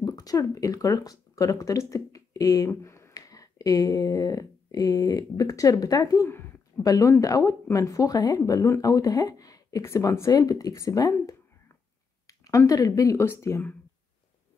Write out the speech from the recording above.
Picture، ال characteristic picture بتاعتي ballooned out، منفوخه اهي، balloon out اهي، expansile، بت expand under ال periosteum.